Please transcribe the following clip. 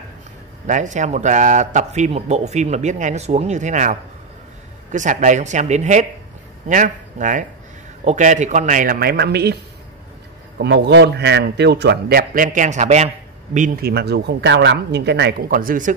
Đấy, xem một tập phim, một bộ phim là biết ngay nó xuống như thế nào. Cứ sạc đầy xong xem đến hết nhá. Đấy. Ok, thì con này là máy mã Mỹ, có màu gold, hàng tiêu chuẩn đẹp, len keng xà beng. Pin thì mặc dù không cao lắm nhưng cái này cũng còn dư sức.